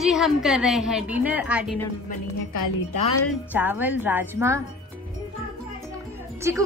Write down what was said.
जी हम कर रहे हैं डिनर। आज डिनर में बनी है काली दाल, चावल, राजमा। चीकू।